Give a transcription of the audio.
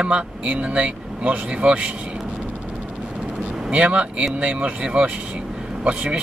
Ma innej możliwości. Nie ma innej możliwości. Oczywiście.